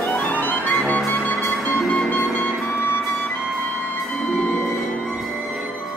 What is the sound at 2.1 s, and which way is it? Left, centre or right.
Music, centre.